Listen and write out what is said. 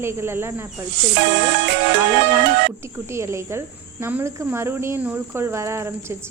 இலைகளெல்லாம் நான் பறிச்சது போக அழகான குட்டி குட்டி இலைகள் நம்மளுக்கு மறுபடியும் நூல்கோல் வர ஆரம்பிச்சிருச்சு.